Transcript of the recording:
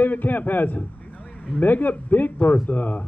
David Kemp has Mega Big Bertha.